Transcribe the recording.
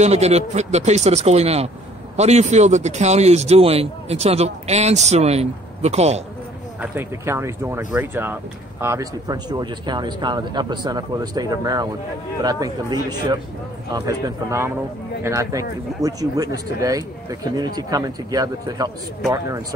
Pandemic and the pace that it's going now, how do you feel that the county is doing in terms of answering the call? I think the county is doing a great job. Obviously, Prince George's County is kind of the epicenter for the state of Maryland, but I think the leadership has been phenomenal. And I think what you witnessed today, the community coming together to help partner and